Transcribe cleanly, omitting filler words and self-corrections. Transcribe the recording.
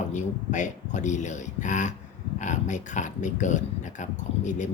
นิ้วเป๊ะพอดีเลยนะ ไม่ขาดไม่เกินนะครับของมีดเล่ม